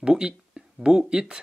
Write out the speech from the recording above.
Bu it.